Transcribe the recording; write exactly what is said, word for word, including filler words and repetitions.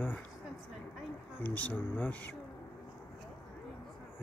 İnsanlar.